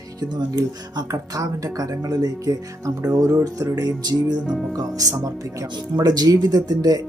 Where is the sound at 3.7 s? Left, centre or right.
Right.